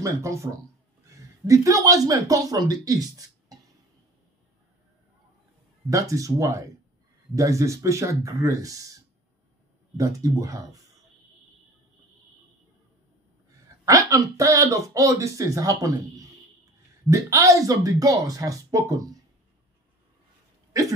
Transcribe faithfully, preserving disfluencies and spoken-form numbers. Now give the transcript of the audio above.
Men come from? The three wise men come from the east. That is why there is a special grace that Igbo have. I am tired of all these things happening. The eyes of the gods have spoken. If you